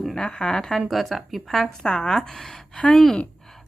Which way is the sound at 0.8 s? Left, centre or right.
Centre.